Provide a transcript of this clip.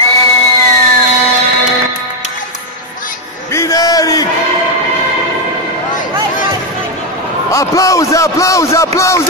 Bine, Eric! Aplauze, aplauze, aplauze!